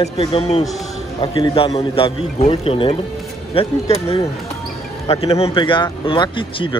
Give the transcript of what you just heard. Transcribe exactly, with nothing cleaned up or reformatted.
Nós pegamos aquele Danone da Vigor, que eu lembro. Aqui nós vamos pegar um Activia.